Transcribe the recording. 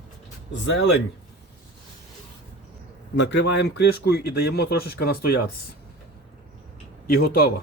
Зелень. Накриваємо кришкою і даємо трошечки настоятися. І готово.